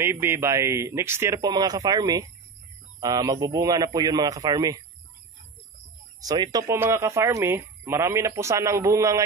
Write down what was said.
Maybe by next year po mga ka-farmy, magbubunga na po yun mga ka-farmy. So ito po mga ka-farmy, marami na po sanang bunga ngayon.